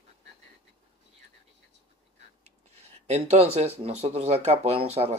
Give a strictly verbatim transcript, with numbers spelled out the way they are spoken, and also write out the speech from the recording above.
Entonces nosotros acá podemos arrastrar.